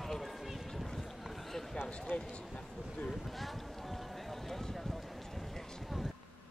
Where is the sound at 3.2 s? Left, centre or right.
Centre.